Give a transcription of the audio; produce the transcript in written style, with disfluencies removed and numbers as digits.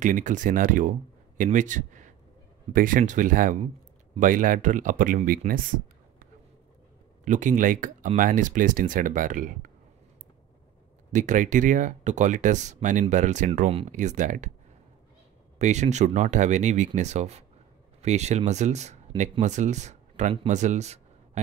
Clinical scenario in which patients will have bilateral upper limb weakness, looking like a man is placed inside a barrel. The criteria to call it as man in barrel syndrome is that patient should not have any weakness of facial muscles, neck muscles, trunk muscles.